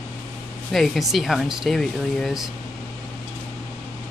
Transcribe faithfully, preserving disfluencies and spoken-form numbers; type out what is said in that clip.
Yeah, you can see how unstable it really is.